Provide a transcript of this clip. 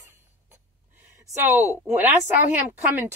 So when I saw him coming